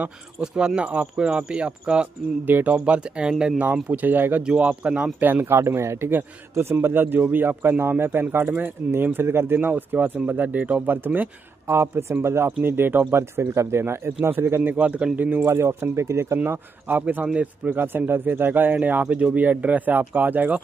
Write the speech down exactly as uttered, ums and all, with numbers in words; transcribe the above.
उसके बाद ना आपको यहाँ पे आपका date of birth and नाम पूछा जाएगा, जो आपका नाम पैन कार्ड में है, ठीक है। तो सिंपल सा जो भी आपका नाम है पैन कार्ड में नेम फिल कर देना। उसके बाद सिंपल सा date of birth में आप सिंपल सा अपनी date of birth fill कर देना। इतना फिल करने के बाद कंटिन्यू वाले ऑप्शन पे क्लिक करना। आपके सामने इस प्रकार से इंटरफेस आएगा एंड यहाँ पे जो भी एड्रेस है आपका आ जाएगा।